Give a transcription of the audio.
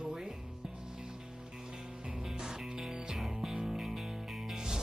Away.